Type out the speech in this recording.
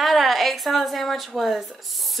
That egg salad sandwich was